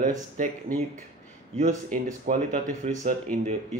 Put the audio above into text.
Technique used in this qualitative research in the